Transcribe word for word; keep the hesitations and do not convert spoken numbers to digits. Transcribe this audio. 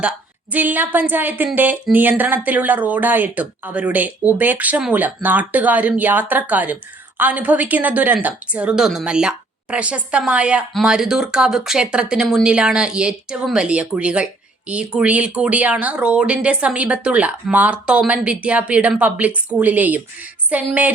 ജില്ലാ പഞ്ചായത്തിന്റെ നിയന്ത്രണത്തിലുള്ള റോഡായിട്ടും അവരുടെ ഉപേക്ഷ മൂലം നാട്ടുകാരും യാത്രക്കാരും അനുഭവിക്കുന്ന ദുരന്തം ചെറുതൊന്നുമല്ല. പ്രശസ്തമായ മരുതൂർക്കാവ് ക്ഷേത്രത്തിന് മുന്നിലാണ് ഏറ്റവും വലിയ കുഴികൾ. ഈ കുഴിയിൽ കൂടിയാണ് റോഡിന്റെ സമീപത്തുള്ള മാർത്തോമൻ വിദ്യാപീഠം പബ്ലിക് സ്കൂളിലെയും സെന്റ് മേരി.